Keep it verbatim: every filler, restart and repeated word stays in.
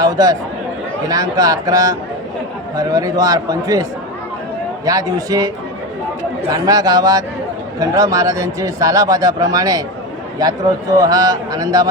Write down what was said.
अवदस दिनांक अकरा फरवरी दोन हजार पंचवीस या दिवशी जानमाळा गावात खंडेराव महाराजांची सालाबादाप्रमाणे यात्रोत्सव हा आनंदामध्ये.